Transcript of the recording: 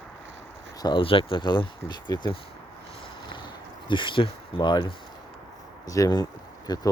Sağlıcakla kalın. Bisikletim düştü malum. Zemin kötü.